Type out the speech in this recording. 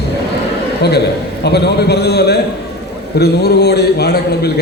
Okay അല്ലേ? അപ്പോൾ നോബി പറഞ്ഞതുപോലെ ഒരു 100 കോടി വാഴ ക്ലബിൽ.